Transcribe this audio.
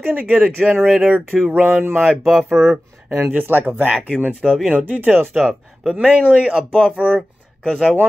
Looking to get a generator to run my buffer and just like a vacuum and stuff, you know, detail stuff. But mainly a buffer because I want